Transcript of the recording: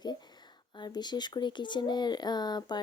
আর বিশেষ করে কিচেনের।